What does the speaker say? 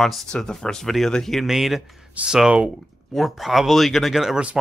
To the first video that he had made, so we're probably gonna get a response.